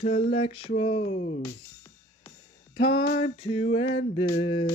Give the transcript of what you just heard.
Intellectuals, time to end it.